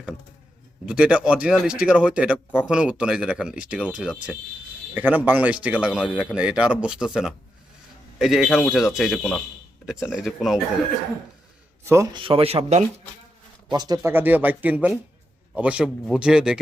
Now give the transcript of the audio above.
দেখেন, যদি এটা অরিজিনাল স্টিকার হইতো এটা কখনো উঠতো না। এই যে দেখেন স্টিকার উঠে যাচ্ছে, এখানে বাংলা স্টিকার লাগানো হয়, দেখেন এটা আর বসতেছে না। এই যে এখানে উঠে যাচ্ছে, এই যে কোনা দেখছেন, এই যে কোনা উঠে যাচ্ছে। সো সবাই সাবধান, কষ্টের টাকা দিয়ে বাইক কিনবেন অবশ্যই বুঝে দেখে।